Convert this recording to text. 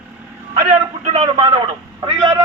అని అనుకుంటున్నాడు మానవుడు. ప్రియులారా.